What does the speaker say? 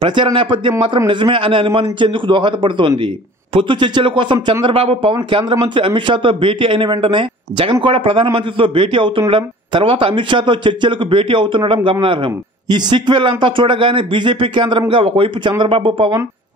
ప్రచార నేపథ్యం మాత్రం నిజమే అని అనుమానించేందుకు దోహదపడుతోంది. పొత్తు చర్చల కోసం చంద్రబాబు, పవన్ కేంద్ర మంత్రి అమిత్ షాతో భేటీ అయిన వెంటనే జగన్ కూడా ప్రధానమంత్రితో భేటీ అవుతుండడం, తర్వాత అమిత్ షాతో చర్చలకు భేటీ అవుతుండడం గమనార్హం. ఈ సీక్వెల్ అంతా చూడగానే బీజేపీ కేంద్రంగా ఒకవైపు చంద్రబాబు, పవన్,